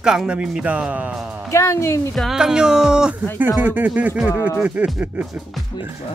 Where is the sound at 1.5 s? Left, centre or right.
Left.